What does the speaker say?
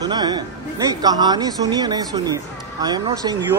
सुना है? नहीं, कहानी सुनी है नहीं सुनी? I am not saying you.